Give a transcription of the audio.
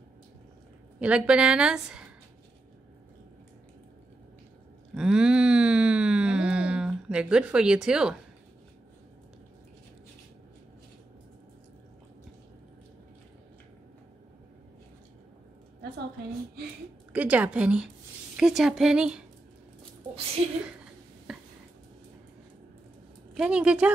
You like bananas? Mmm. They're good for you too. That's all, Penny. Good job, Penny. Good job, Penny. Penny, good job.